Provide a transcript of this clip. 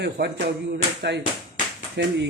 ขวัญเจ้าอยู่ในใต้แผ่นอิ